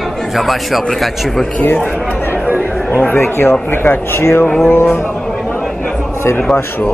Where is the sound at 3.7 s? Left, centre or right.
Left.